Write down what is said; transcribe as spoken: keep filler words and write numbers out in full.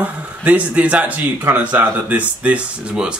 This is actually kind of sad that this, this is what's